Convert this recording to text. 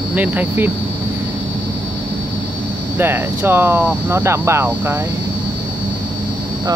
Nên thay phin để cho nó đảm bảo cái.